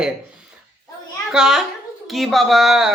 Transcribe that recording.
का की बाबा.